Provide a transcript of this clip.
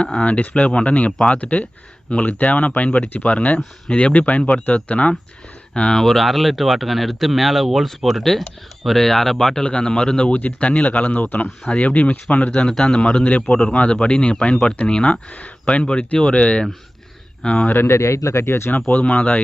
Display பண்ணுறேன், நீங்கள் பார்த்துட்டு உங்களுக்கு தேவைன்னா பயன்படுத்தி பாருங்கள். இது எப்படி பயன்படுத்துறதுன்னா, ஒரு அரை litre water can எடுத்து மேலே ஹோல்ஸ் போட்டுட்டு ஒரு அரை பாட்டிலுக்கு அந்த மருந்தை ஊற்றிட்டு தண்ணியில் கலந்து ஊற்றணும். அது எப்படி மிக்ஸ் பண்ணுறதுன்னு தான் அந்த மருந்துலேயே போட்டிருக்கோம். அதுபடி நீங்கள் பயன்படுத்தினீங்கன்னா, பயன்படுத்தி ஒரு 2 அடி ஹைட்டில் கட்டி வச்சிங்கன்னா போதுமானதாக.